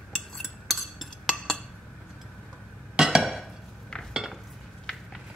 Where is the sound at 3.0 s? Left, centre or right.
Centre.